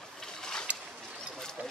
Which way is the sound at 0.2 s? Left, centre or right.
Centre.